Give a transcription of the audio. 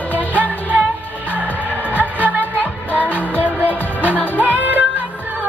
생각하는데 어쩌면 내 맘인데 왜 내 맘대로 할 수.